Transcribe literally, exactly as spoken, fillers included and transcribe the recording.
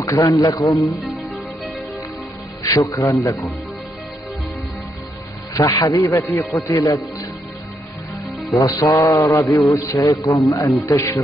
شكرا لكم، شكرا لكم. فحبيبتي قتلت وصار بوسعكم أن تشربوا.